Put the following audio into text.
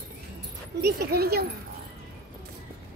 Hindi, si Ganyan.